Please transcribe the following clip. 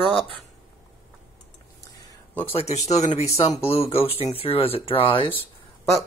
Drop. Looks like there's still going to be some blue ghosting through as it dries, but